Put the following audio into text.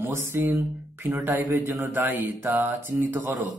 মসৃণ ফিনোটাইপের জন্য দায়ী তা চিহ্নিত করো।